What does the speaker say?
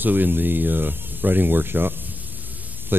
Also in the writing workshop.